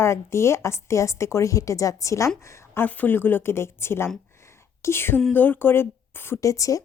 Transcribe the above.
Park দিয়ে আস্তে আস্তে করে হেঁটে যাচ্ছিলাম আর ফুলগুলোকে দেখছিলাম, কি সুন্দর করে ফুটেছে।